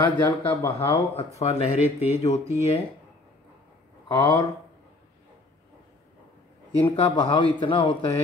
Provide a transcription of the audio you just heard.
जल का बहाव अथवा लहरें तेज होती है और इनका बहाव इतना होता है।